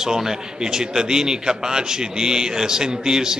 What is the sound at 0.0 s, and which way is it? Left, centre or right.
A man's voice, centre.